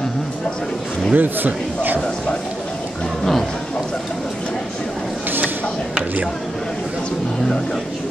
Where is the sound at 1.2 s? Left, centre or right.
Right.